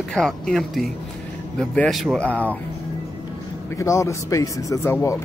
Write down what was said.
Look how empty the vegetable aisle. Look at all the spaces as I walk.